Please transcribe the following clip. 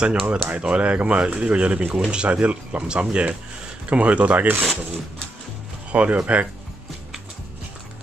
身用一個大袋咧，咁啊呢個嘢裏邊管住晒啲臨審嘢，咁啊去到大機場就會開呢個 pack。